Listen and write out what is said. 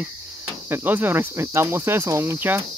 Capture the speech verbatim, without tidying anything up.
Entonces respetamos eso, mucha.